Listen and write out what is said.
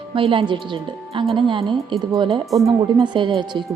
മൈലാഞ്ചി ഇട്ടിട്ടുണ്ട്. അങ്ങനെ ഞാൻ ഇതുപോലെ ഒന്നും കൂടി മെസ്സേജ് അയച്ചു ഈ.